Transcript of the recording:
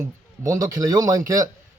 Bondo khelaio, ma hinkhe.